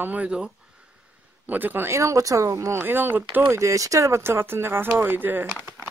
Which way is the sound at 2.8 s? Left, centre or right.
Right.